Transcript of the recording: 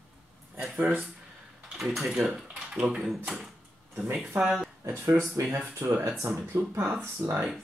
At first, we take a look into the makefile. At first, we have to add some include paths, like